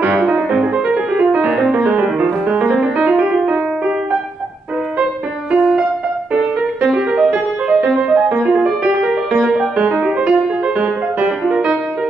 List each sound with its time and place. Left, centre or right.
0.2 s music: centre
5.5 s music: centre
9.1 s music: centre